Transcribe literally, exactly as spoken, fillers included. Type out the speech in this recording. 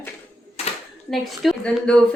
Next ಇದೊಂದು.